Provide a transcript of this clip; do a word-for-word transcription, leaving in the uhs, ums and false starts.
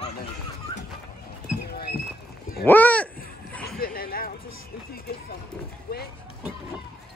What? Sitting there now until, until you get some wet.